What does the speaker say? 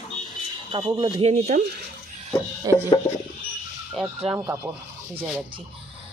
কাপড়গুলো ধুয়ে নিতাম। এই যে এক ড্রাম কাপড় ভিজিয়ে রাখছি।